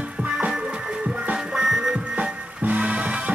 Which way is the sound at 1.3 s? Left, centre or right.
Centre.